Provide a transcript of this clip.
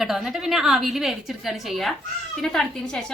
കേട്ടോ. എന്നിട്ട് പിന്നെ ആവിയിൽ വേവിച്ചെടുക്കുകയാണ് ചെയ്യുക. പിന്നെ തണുത്തതിന് ശേഷം.